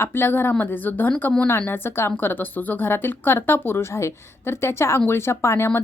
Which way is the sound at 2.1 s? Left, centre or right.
Left.